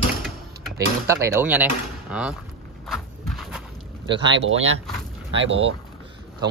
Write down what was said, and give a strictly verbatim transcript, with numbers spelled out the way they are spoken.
Điện công tắc đầy đủ nha anh em. Đó. Được hai bộ nha, hai bộ.